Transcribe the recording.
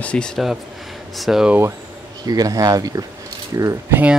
stuff. So you're gonna have your pan.